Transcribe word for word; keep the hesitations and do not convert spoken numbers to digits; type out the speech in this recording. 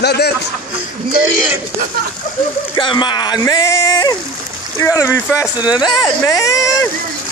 Not that. Idiot! Come on, man! You gotta be faster than that, man!